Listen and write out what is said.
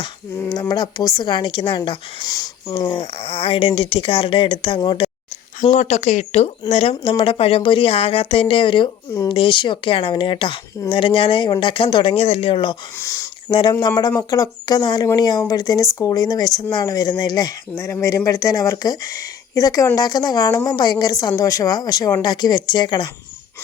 നമ്മുടെ അപ്പൂസ് കാണിക്കുന്ന കണ്ടോ, ഐഡൻറ്റിറ്റി കാർഡ് എടുത്ത് അങ്ങോട്ടൊക്കെ ഇട്ടു. അന്നേരം നമ്മുടെ പഴംപൊരി ആകാത്തതിന്റെ ഒരു ദേഷ്യമൊക്കെയാണ് അവന് കേട്ടോ. അന്നേരം ഞാൻ ഉണ്ടാക്കാൻ തുടങ്ങിയതല്ലേ ഉള്ളൂ. അന്നേരം നമ്മുടെ മക്കളൊക്കെ 4 മണിയാകുമ്പോഴത്തേന് സ്കൂളിൽ നിന്ന് വിശന്നാണ് വരുന്നതല്ലേ. അന്നേരം വരുമ്പോഴത്തേന് അവർക്ക് ഇതൊക്കെ ഉണ്ടാക്കുന്ന കാണുമ്പം ഭയങ്കര സന്തോഷമാണ്. പക്ഷേ ഉണ്ടാക്കി വെച്ചേക്കണം.